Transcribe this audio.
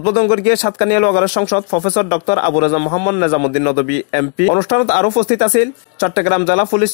উদ্বোধন গরিগিয়ে সাতকানিয়া লোহাগাড়ার সাংসদ professor doctor Abu Reza Mohammad Nezamuddin Nadvi MP. অনুষ্ঠানত আরও উপস্থিত আছিল চট্টগ্রাম জেলা পুলিশ।